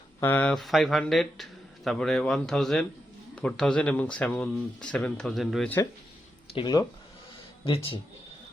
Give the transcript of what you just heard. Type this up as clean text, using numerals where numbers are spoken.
500, তারপরে 1000, 4000 এবং 7000 রয়েছে, এগুলো দিচ্ছি।